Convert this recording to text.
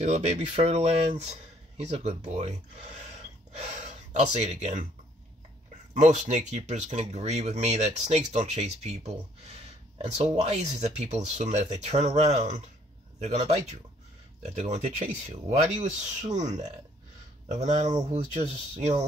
Little baby Fer-de-Lance, he's a good boy. I'll say it again. Most snake keepers can agree with me that snakes don't chase people. And so why is it that people assume that if they turn around, they're going to bite you, that they're going to chase you? Why do you assume that of an animal who's just, you know,